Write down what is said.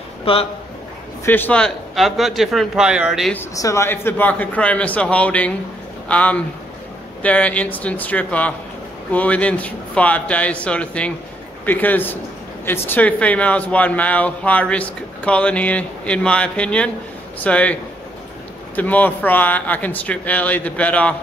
But fish, like, I've got different priorities. So like if the Buccochromis are holding, they're an instant stripper, well, within 5 days sort of thing, because it's two females, one male, high risk colony in my opinion. So the more fry I can strip early, the better.